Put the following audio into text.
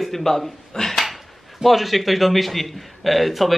Z tym bawi. Może się ktoś domyśli, co